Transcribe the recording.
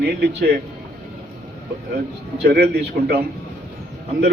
నీళ్ళు ఇచ్చే చర్యలు తీసుకుంటాం. అందరూ.